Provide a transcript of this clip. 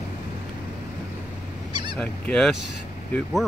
I guess it worked.